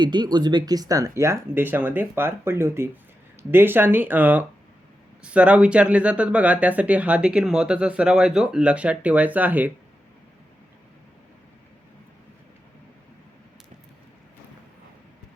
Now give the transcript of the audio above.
ती उझबेकिस्तान या देशामध्ये पार पडली होती. देशांनी सराव विचारले जातात बघा, त्यासाठी हा देखील महत्त्वाचा सराव आहे जो लक्षात ठेवायचा आहे.